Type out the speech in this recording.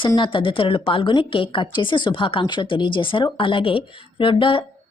తదితరులు పాల్గొని cake cut చేసి శుభాకాంక్షలు తెలియజేశారు. అలాగే రొడ్డ.